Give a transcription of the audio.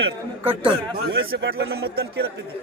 कट्टर. वळसे पाटलांना मतदान केलं कधी?